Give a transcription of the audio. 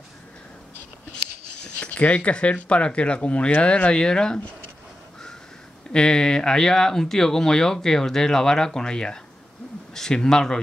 ¿Qué hay que hacer para que la comunidad de la Hiedra haya un tío como yo que os dé la vara con ella, sin mal rollo?